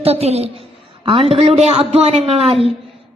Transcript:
നേതൃത്വത്തിൽ ആണ്ടുകളുടെ അധ്വാനങ്ങളാൽ.